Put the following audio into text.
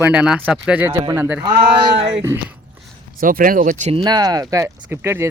చెప్పండి అన్న, సబ్స్క్రైబ్ చేసి చెప్పండి అందరికి. సో ఫ్రెండ్స్, ఒక చిన్న స్క్రిప్టెడ్.